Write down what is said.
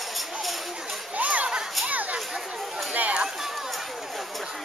很累啊。